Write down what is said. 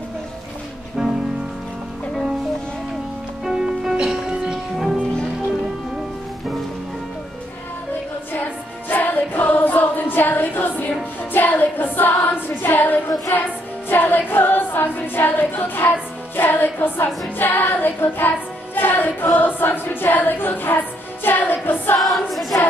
Jellicle chants, Jellicles old and Jellicles new, Jellicle songs for Jellicle cats, Jellicle songs for Jellicle cats, Jellicle songs for Jellicle cats, Jellicle songs for Jellicle cats, Jellicle songs for Jellicle.